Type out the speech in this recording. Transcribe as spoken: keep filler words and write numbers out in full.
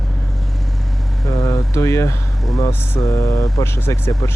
Е, То є у нас е, перша секція, перший.